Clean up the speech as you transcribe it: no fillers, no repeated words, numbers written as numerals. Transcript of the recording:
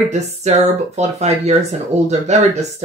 Disturbed, 45 years and older, very disturbed.